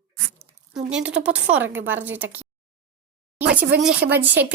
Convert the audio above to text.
Nie, to potworek bardziej taki. Słuchajcie, będzie chyba dzisiaj.